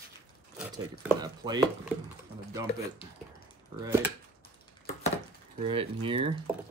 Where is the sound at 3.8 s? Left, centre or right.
Centre.